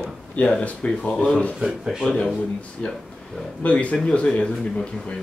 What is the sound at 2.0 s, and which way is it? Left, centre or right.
Speech, centre.